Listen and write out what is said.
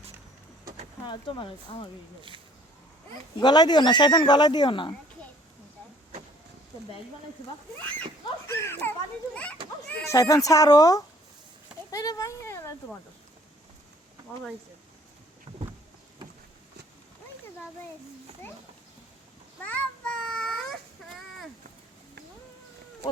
হ্যাঁ, তোমার আমার। গলায় দিও না সাইফান, গলায় দিও না। তো ব্যাগ বানাইছি বা পানি দেবো। সাইফান ছাড়ো। এটা ভাঙিয়ে গেল তোমার মজা হয়েছে। ওই যে বাবা এসেছে। বাবা।